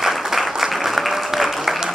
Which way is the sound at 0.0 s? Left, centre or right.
Centre.